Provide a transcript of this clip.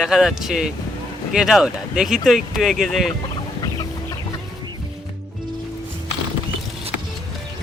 দেখা যাচ্ছে, কেডা ওটা? দেখি তো একটু এগিয়ে যে।